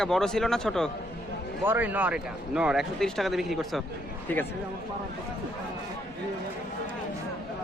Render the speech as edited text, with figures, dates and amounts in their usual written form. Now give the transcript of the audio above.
বড় ছিল না ছোট? বড়ই নর এটা। নর 130 টাকাতে বিক্রি করছো। ঠিক আছে।